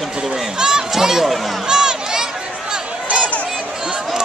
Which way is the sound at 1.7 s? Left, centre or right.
Centre.